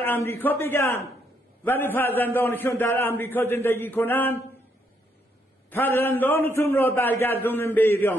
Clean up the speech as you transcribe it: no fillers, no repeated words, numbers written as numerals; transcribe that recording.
امریکا بگن ولی فرزندانشون در امریکا زندگی کنن، فرزندانتون را برگردونن به ایران.